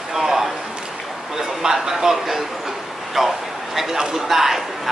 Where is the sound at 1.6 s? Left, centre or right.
Centre.